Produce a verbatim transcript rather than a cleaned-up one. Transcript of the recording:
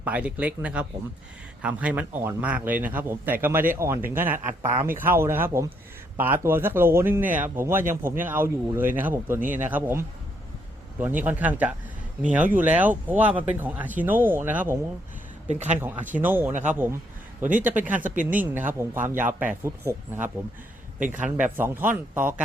ปลายเล็ก ๆ นะครับผมทำให้มันอ่อนมากเลยนะครับผมแต่ก็ไม่ได้อ่อนถึงขนาดอัดปลาไม่เข้านะครับผมปลาตัวสักโลนึงเนี่ยผมว่ายังผมยังเอาอยู่เลยนะครับผมตัวนี้นะครับผม ตัวนี้ค่อนข้างจะเหนียวอยู่แล้ว เพราะว่ามันเป็นของอาชิโน่นะครับผมเป็นคันของอาชิโน่นะครับผมตัวนี้จะเป็นคัน spinning นะครับผมความยาวแปดฟุตหกนะครับผมเป็นคันแบบ สอง ท่อนต่อกัน